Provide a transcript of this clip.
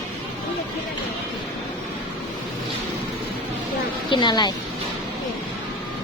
กินอะไร?